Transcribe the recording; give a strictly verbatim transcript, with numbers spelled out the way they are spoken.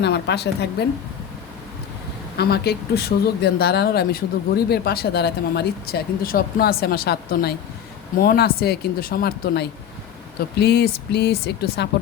আমার পাশে থাকবেন, আমাকে একটু সুযোগ দেন দাঁড়ানোর। আমি শুধু গরিবের পাশে দাঁড়াতাম আমার ইচ্ছা, কিন্তু স্বপ্ন আছে আমার সাধ্য নাই, মন আছে কিন্তু সামর্থ্য নাই। তো প্লিজ প্লিজ একটু সাপোর্ট।